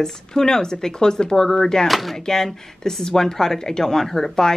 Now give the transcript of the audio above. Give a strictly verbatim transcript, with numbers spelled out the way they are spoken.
Who knows if they close the border down again, this is one product I don't want her to buy.